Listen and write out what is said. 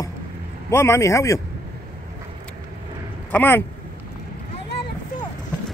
More, mommy help you. Come on. I got a fish.